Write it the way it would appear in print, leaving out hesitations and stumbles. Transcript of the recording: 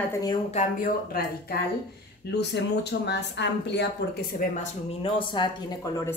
Ha tenido un cambio radical, luce mucho más amplia porque se ve más luminosa, tiene colores.